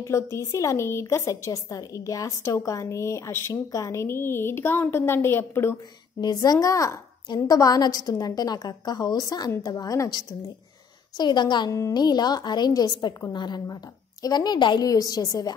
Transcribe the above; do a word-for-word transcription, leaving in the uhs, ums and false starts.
ఇంట్లో తీసి ఇలా నీట్గా సెట్ చేస్తారు. ఈ గ్యాస్ స్టవ్ కానీ ఆ షింక్ కానీ నీట్గా ఉంటుందండి ఎప్పుడు. నిజంగా ఎంత బాగా నచ్చుతుందంటే నాకు అక్క హౌస్ అంత బాగా నచ్చుతుంది. సో ఈ విధంగా అన్నీ ఇలా అరేంజ్ చేసి పెట్టుకున్నారనమాట. ఇవన్నీ డైలీ యూస్ చేసేవి.